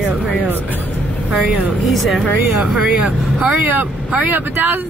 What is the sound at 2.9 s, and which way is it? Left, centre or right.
Speech, right.